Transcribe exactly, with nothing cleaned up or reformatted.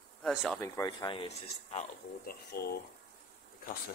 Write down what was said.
Personally, I think Road Training is just out of order for the customer.